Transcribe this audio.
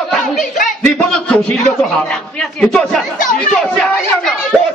你不是主席，你就坐好。你坐下，你坐下。我。